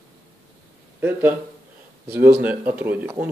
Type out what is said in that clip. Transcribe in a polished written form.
Это звездное отродье. Он